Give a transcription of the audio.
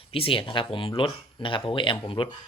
พิเศษนะครับ ผมลดนะครับ power amp ผมลด